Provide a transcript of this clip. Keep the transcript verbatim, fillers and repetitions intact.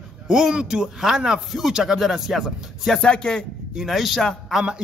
Huyu mtu hana future kabisa na siasa. Siasa yake inaisha ama.